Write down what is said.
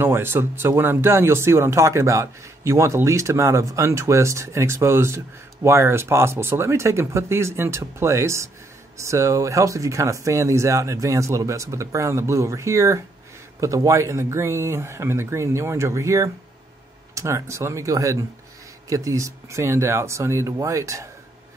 Noise. So when I'm done, you'll see what I'm talking about. You want the least amount of untwist and exposed wire as possible. So let me take and put these into place. So it helps if you kind of fan these out in advance a little bit. So put the brown and the blue over here, put the white and the green, I mean the green and the orange over here. All right, so let me go ahead and get these fanned out. So I need the white.